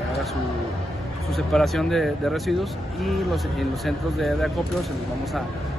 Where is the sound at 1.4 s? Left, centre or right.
Centre.